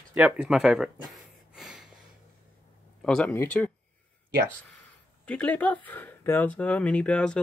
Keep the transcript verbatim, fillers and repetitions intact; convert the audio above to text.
Yep, he's my favourite. Oh, is that Mewtwo? Yes. Jigglypuff, Bowser, Mini Bowser.